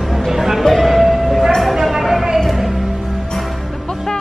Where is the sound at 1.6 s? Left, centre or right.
Centre.